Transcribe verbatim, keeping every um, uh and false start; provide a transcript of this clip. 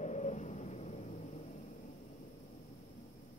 (no speech)